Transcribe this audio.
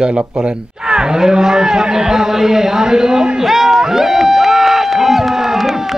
জয়লাভ করেন। সামনে পা বাড়িয়ে আবেদন।